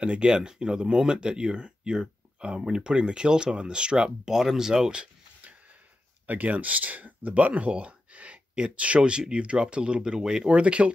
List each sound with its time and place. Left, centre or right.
0.0 s speech: right
4.3 s speech: centre
6.2 s speech: right